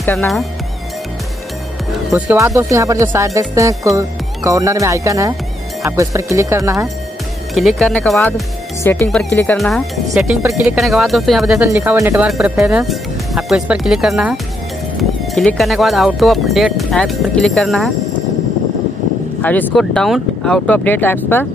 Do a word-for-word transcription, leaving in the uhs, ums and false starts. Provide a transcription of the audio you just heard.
करना है। उसके बाद दोस्तों यहाँ पर जो साइड देखते हैं कॉर्नर में आइकन है, आपको इस पर क्लिक करना है। क्लिक करने के बाद सेटिंग पर क्लिक करना है। सेटिंग पर क्लिक करने के बाद दोस्तों यहाँ पर जैसे लिखा हुआ नेटवर्क प्रेफरेंस, आपको इस पर क्लिक करना है। क्लिक करने के बाद auto update apps पर क्लिक करना है और इसको down auto update apps पर।